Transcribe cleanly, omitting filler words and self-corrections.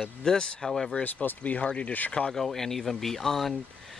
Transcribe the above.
This, however, is supposed to be hardy to Chicago and even beyond.